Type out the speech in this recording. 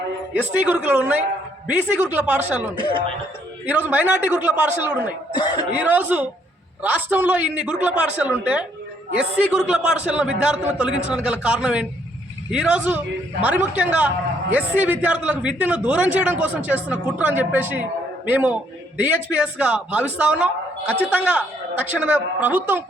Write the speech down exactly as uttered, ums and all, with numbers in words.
ST గురుకులాలు ఉన్నాయి, BC గురుకుల పాఠశాలలు ఉన్నాయి, ఈరోజు మైనార్టీ గురుకుల పాఠశాలలు కూడా ఉన్నాయి. ఈరోజు రాష్ట్రంలో ఇన్ని గురుకుల పాఠశాలలు ఉంటే ఎస్సీ గురుకుల పాఠశాలను విద్యార్థులను తొలగించడానికి గల కారణం ఏంటి? ఈరోజు మరి ముఖ్యంగా ఎస్సీ విద్యార్థులకు విద్యను దూరం చేయడం కోసం చేస్తున్న కుట్ర అని చెప్పేసి మేము డిహెచ్పిఎస్గా భావిస్తా ఉన్నాం. ఖచ్చితంగా తక్షణమే ప్రభుత్వం.